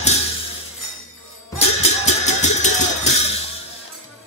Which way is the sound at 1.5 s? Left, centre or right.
Left.